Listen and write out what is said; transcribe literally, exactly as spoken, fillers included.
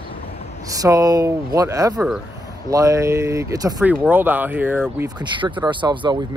So whatever. Like, it's a free world out here. We've constricted ourselves though. We've